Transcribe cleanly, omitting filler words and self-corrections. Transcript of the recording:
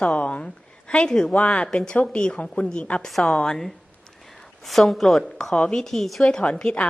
2 ให้ถือว่าเป็นโชคดีของคุณหญิงอัปสร ทรงกลดขอวิธีช่วยถอนพิษอา